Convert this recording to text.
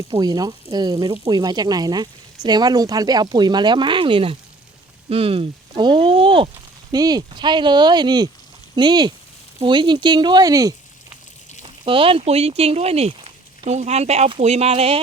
ปุ๋ยเนาะเออไม่รู้ปุ๋ยมาจากไหนนะแสดงว่าลุงพันธุ์ไปเอาปุ๋ยมาแล้วมั้งนี่นะ โอ้ นี่ใช่เลยนี่ นี่ ปุ๋ยจริง ๆ ด้วยนี่ เฟิร์นปุ๋ยจริง ๆ ด้วยนี่ ลุงพันธุ์ไปเอาปุ๋ยมาแล้ว